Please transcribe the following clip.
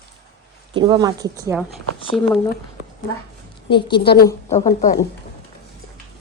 กินว่ามาเขียวๆชิมมึงเนาะ นี่กินตัวนี้ตัวคนเปิดนี่